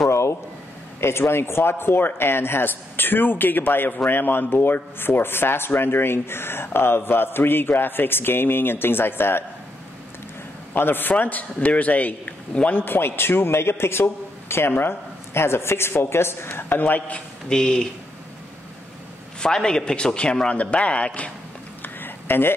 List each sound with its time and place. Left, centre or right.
0.1 s a sound: left
1.0 s speech: left
10.7 s a man's voice: left
12.7 s speech: left
17.5 s speech: centre
19.4 s a man's voice: centre
21.8 s a sound: left